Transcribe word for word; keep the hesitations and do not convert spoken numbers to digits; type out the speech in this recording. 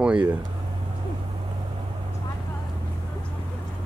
One year.